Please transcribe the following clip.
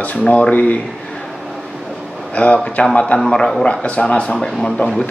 Senori, Kecamatan Merakurak ke sana sampai Montong.